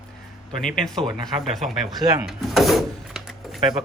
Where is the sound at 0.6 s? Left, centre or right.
Centre.